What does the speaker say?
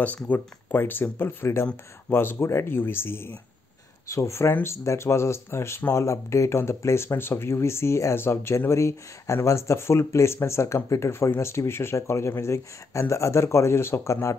Was good, quite simple. Freedom was good at UVCE. So friends, that was a small update on the placements of UVCE as of January. And once the full placements are completed for University Visvesvaraya College of Engineering and the other colleges of Karnataka,